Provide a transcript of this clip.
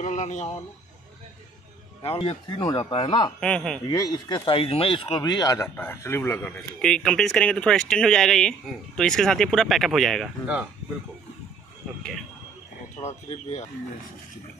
ये थिन हो जाता है ना, ये इसके साइज में इसको भी आ जाता है स्लीव लगाने के। क्योंकि कंप्रेस करेंगे तो थोड़ा एक्सटेंड हो जाएगा ये, तो इसके साथ ये पूरा पैकअप हो जाएगा। हाँ बिल्कुल। ओके। थोड़ा क्लिप भी है।